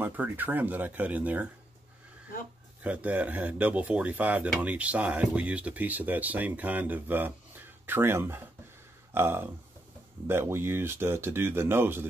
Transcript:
My pretty trim that I cut in there. Yep. Cut that, had double 45 it on each side. We used a piece of that same kind of trim that we used to do the nose of the